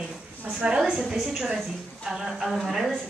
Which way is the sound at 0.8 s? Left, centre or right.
Centre.